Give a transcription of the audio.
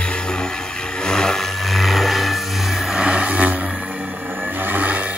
(no speech)